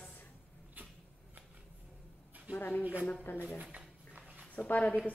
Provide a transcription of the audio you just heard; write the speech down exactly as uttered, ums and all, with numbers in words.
Maraming ganap talaga. So, para dito.